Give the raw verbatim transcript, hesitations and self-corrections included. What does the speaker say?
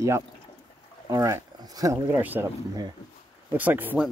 Yep. All right. Look at our setup from here. Looks like Flint.